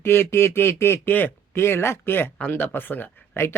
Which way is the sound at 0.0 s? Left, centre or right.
Left.